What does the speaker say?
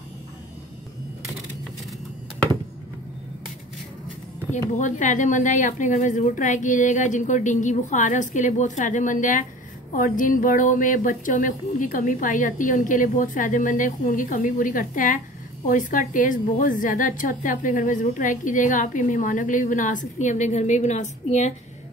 ये बहुत फ़ायदेमंद है, ये अपने घर में ज़रूर ट्राई कीजिएगा। जिनको डेंगू बुखार है उसके लिए बहुत फ़ायदेमंद है, और जिन बड़ों में बच्चों में खून की कमी पाई जाती है उनके लिए बहुत फ़ायदेमंद है, खून की कमी पूरी करता है और इसका टेस्ट बहुत ज़्यादा अच्छा होता है। अपने घर में ज़रूर ट्राई कीजिएगा। आप ये मेहमानों के लिए भी बना सकती हैं, अपने घर में भी बना सकती हैं।